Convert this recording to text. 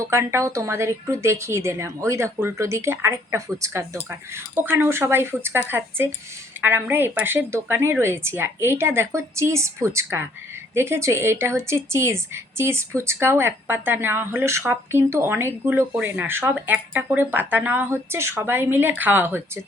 দোকানটাও তোমাদের একটু দেখিয়ে দিলাম। ওই দেখো উল্টো দিকে আরেকটা ফুচকার দোকান, ওখানেও সবাই ফুচকা খাচ্ছে। আর আমরা এপাশের দোকানে রয়েছি। আর এইটা দেখো চিজ ফুচকা, দেখেছো? এইটা হচ্ছে চিজ ফুচকাও এক পাতা নেওয়া হলো। সব কিন্তু অনেকগুলো করে না, সব একটা করে পাতা নেওয়া হচ্ছে, সবাই মিলে খাওয়া হচ্ছে।